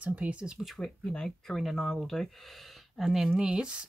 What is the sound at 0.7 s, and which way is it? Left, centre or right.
Speech, centre.